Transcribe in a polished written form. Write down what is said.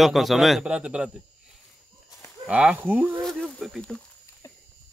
Consomé. Espérate, espérate. Ah, Dios, Pepito.